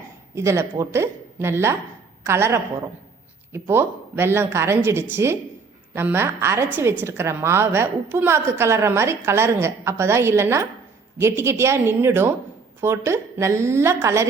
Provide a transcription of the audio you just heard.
இதில் போட்டு நல்லா கலர போகிறோம். இப்போது வெல்லம் கரைஞ்சிடுச்சு. நம்ம அரைச்சி வச்சுருக்கிற மாவை உப்புமாக்கு கலர்ற மாதிரி கலருங்க. அப்போ தான், இல்லைன்னா கெட்டி கெட்டியாக நின்றுடும். போட்டு நல்லா கலரி.